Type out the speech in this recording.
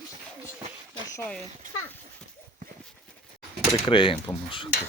А що є? Прикриємо, тому що.